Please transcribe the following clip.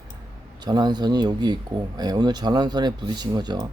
전환선이 여기 있고, 예, 오늘 전환선에 부딪힌 거죠.